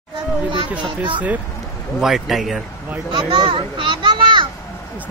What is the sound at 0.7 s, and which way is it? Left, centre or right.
Speech, right.